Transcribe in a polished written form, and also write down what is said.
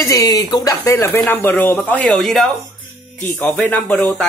Gì cũng đặt tên là V5 Pro mà có hiểu gì đâu. Chỉ có V5 Pro.